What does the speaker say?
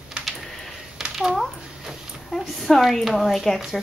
Aw, I'm sorry you don't like extra.